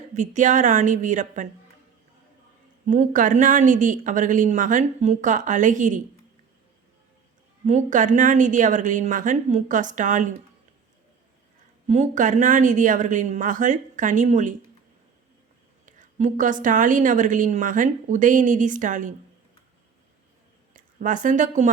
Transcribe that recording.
வித்யாராணி வீரப்பன். மு. கருணாநிதி அவர்களின் மகன் மு. க. அழகிரி. மு. கருணாநிதி அவர்களின் மகன் மு. க. ஸ்டாலின். மு. கருணாநிதி அவர்களின் மகள் கனிமொழி. மு. க. ஸ்டாலின் அவர்களின் மகன் உதயநிதி ஸ்டாலின். வசந்தகுமார்.